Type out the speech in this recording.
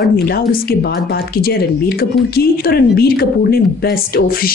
मिला। और उसके बाद बात की जाए रणबीर कपूर की, तो रणबीर कपूर ने बेस्ट ऑफिशियल।